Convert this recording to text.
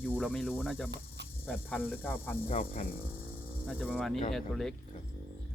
เราไม่รู้น่าจะ8,000หรือ9,000 9,000 น่าจะประมาณนี้แอร์ตัวเล็ก ครับ